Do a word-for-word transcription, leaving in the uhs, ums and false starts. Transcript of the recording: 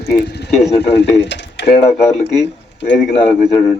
చేసినటువంటి క్రీడాకారులకి, వేదికను అలంకరించినటువంటి.